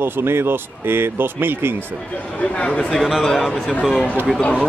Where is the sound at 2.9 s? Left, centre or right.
Centre.